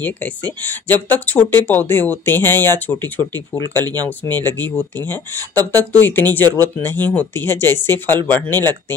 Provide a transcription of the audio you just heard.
कैसे, जब तक छोटे पौधे होते हैं या छोटी छोटी फूल कलियां उसमें लगी होती हैं तब तक तो इतनी ज़रूरत नहीं होती है। जैसे फल बढ़ने लगते